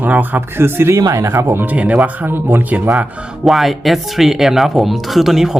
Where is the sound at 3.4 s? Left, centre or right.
Centre.